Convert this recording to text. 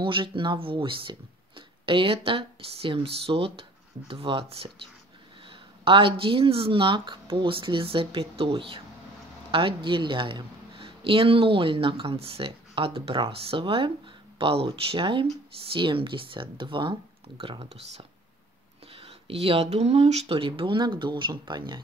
Умножить на 8. Это 720. Один знак после запятой отделяем. И 0 на конце отбрасываем. Получаем 72 градуса. Я думаю, что ребенок должен понять.